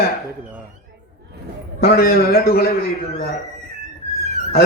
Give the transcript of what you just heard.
தன்னுடைய வேண்டுகோளை வெளியிட்டிருந்தார்.